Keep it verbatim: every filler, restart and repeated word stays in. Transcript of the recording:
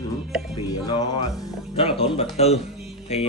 Ừ, vì nó rất là tốn vật tư. Thì.